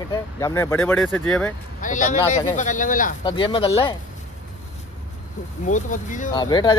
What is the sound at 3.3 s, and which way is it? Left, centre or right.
Speech, centre.